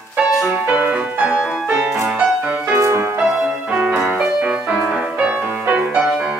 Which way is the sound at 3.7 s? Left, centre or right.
Centre.